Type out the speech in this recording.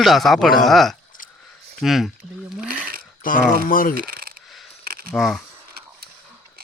சாப்பாடா? ம். தரமா இருக்கு. ஆ.